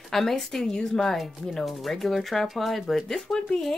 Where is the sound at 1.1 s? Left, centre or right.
Centre.